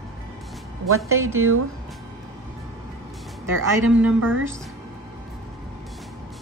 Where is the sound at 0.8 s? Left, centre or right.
Right.